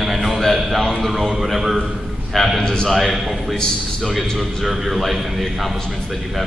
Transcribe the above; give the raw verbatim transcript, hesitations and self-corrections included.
And I know that down the road, whatever happens, as I hopefully still get to observe your life and the accomplishments that you have.